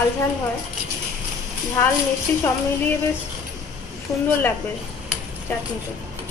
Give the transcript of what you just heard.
ঝাল হয়, ঝাল মিষ্টি সব মিলিয়ে বেশ সুন্দর লাগবে চাটনিটা।